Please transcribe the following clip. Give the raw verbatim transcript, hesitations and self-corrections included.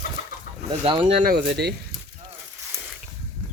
যাওন যায় না গো সেটি।